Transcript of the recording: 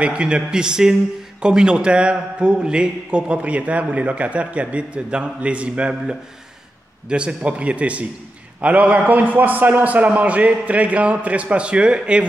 Avec une piscine communautaire pour les copropriétaires ou les locataires qui habitent dans les immeubles de cette propriété-ci. Alors, encore une fois, salon, salle à manger, très grand, très spacieux. Et